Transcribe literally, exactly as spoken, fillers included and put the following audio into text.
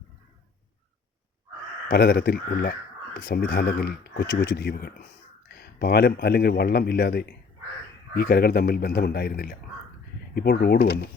പലതരത്തിൽ ഉള്ള സംവിധാനങ്ങളിൽ കൊച്ചു കൊച്ചു ദ്വീപുകൾ. പാലം അല്ലെങ്കിൽ വള്ളം ഇല്ലാതെ ഈ കരകൾ തമ്മിൽ ബന്ധമുണ്ടായിരുന്നില്ല. ഇപ്പോൾ റോഡ് വന്നു.